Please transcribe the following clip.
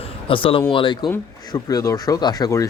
আসসালামু আলাইকুম সুপ্রিয় দর্শক, আশা করি।